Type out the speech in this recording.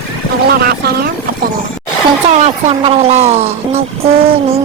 இதுல ராசியானம் பத்தி விருச்சிக ராசி அன்பர்களே, இன்னைக்கு.